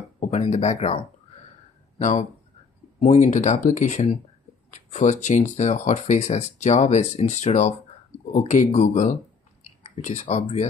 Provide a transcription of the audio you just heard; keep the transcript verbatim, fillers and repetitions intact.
Open in the background. Now moving into the application, first change the hotface as Jarvis instead of OK Google, which is obvious.